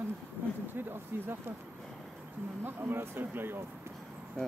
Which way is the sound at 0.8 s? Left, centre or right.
Right.